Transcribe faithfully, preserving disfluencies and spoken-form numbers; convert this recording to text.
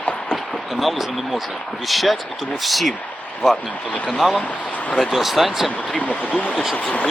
Канал уже не може віщати, і тому всім ватним телеканалам, радіостанціям потрібно подумати, щоб зробити.